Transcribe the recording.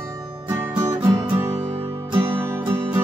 (no speech)